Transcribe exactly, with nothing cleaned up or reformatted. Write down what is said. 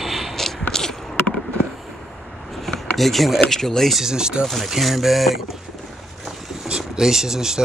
They came with extra laces and stuff in a carrying bag. Laces and stuff.